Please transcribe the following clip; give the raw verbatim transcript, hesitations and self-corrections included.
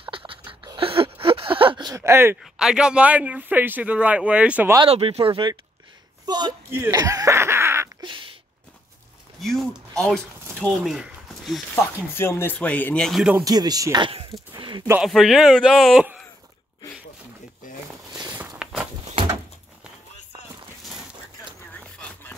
Hey, I got mine facing the right way, so mine'll be perfect. Fuck you! You always told me you fucking film this way, and yet you don't give a shit. Not for you, no. Fucking dickbag. What's up? We're cutting the roof off my